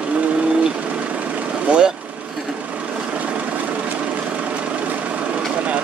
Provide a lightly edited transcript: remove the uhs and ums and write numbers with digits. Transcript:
មួយ។